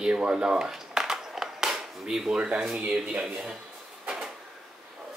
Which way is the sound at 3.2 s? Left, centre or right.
Centre.